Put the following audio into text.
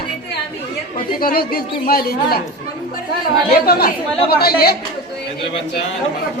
पत्रिका दिल तुम्ही माझ्या लेकीला. घे बाबा, बाबा, घे. हैदराबादचा आणि.